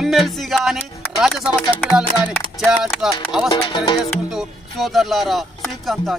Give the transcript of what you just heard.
MLC కానీ రాజ్యసభ సభ్యురాలు కానీ చేయాల్సిన అవసరం తెలియజేసుకుంటూ సోదరులారా, శ్రీకాంత.